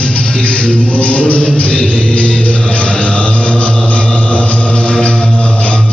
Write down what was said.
किस मोड़ पे आया।